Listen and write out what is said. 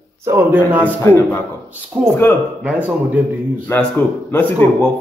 Some of them na scope. Backup. Scope. Scope. Na some of them dey use. Na scope. Nothing dey work.